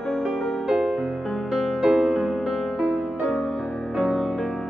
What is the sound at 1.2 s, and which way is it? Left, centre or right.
Music, centre.